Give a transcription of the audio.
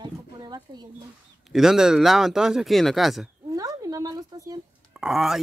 El copo de vaca y el maíz. ¿Y dónde lava entonces? ¿Aquí en la casa? No, mi mamá lo está haciendo. Ay.